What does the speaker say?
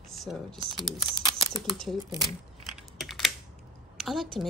So just use sticky tape, and I like to make